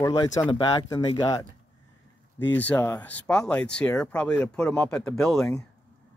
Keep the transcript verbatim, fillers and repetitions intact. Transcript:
Four lights on the back. Then they got these uh, spotlights here, probably to put them up at the building.